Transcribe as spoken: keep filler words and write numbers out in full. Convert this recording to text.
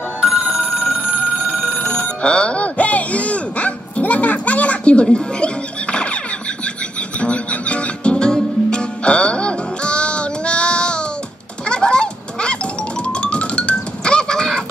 Huh? Hey, you! 有人。 Huh? Oh no!